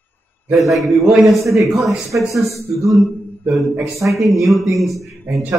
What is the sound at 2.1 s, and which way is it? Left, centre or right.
Speech, right.